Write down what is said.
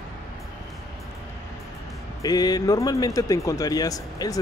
Normalmente te encontrarías el